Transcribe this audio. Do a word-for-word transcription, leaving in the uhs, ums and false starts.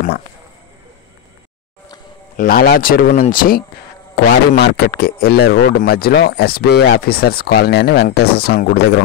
లాలా చెరువు నుంచి క్వారీ మార్కెట్కి వెళ్ళే రోడ్డు మధ్యలో SBI officers colony అని వెంకటేశ్వర స్వామి గుడి దగ్గర.